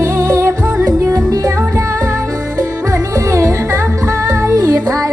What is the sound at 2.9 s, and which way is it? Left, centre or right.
Music, right.